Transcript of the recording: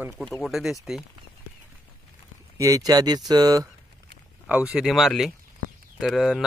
पण कुठं कुठं दिसते. यायच्या आधीच औषधे मारले तर.